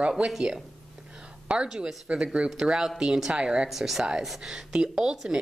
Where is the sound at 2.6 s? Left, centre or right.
Centre.